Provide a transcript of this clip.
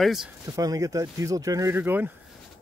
To finally get that diesel generator going.